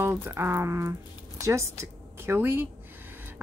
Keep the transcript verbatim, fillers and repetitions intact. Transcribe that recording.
Um, Just Killy.